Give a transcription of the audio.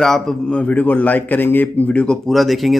आप वीडियो को लाइक करेंगे, वीडियो को पूरा देखेंगे।